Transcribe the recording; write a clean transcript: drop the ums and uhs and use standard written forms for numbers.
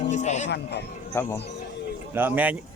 9,000ครับ ครับผม แล้วแม่